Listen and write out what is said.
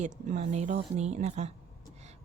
มาในรอบนี้นะคะ